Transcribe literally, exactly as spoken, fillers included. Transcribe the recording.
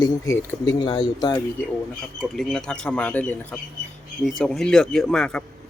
ลิงก์เพจกับลิงก์ไลน์อยู่ใต้วิดีโอนะครับ กดลิงก์แล้วทักเข้ามาได้เลยนะครับ มีทรงให้เลือกเยอะมากครับ